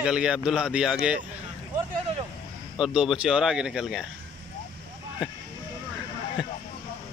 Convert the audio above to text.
निकल गया अब्दुल हादी आगे और दो बच्चे और आगे निकल गए।